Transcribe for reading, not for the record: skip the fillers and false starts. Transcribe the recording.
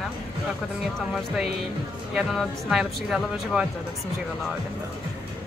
Tako da mi je to možda i jedan od najlepših delova života dok sam živela ovde.